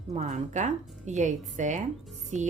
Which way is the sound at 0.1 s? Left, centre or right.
Centre.